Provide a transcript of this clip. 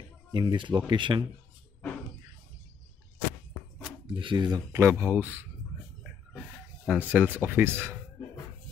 In this location. This is the clubhouse and sales office.